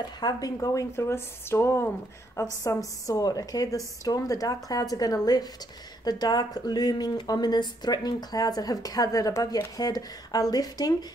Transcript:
Have been going through a storm of some sort, okay? The storm, the dark clouds are going to lift. The dark, looming, ominous, threatening clouds that have gathered above your head are lifting.